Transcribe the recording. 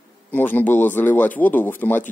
Можно было заливать воду в автоматическом.